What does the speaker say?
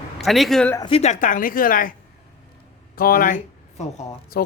อันนี้คือที่แตกต่างนี่คืออะไร คออะไร โซคอ โซ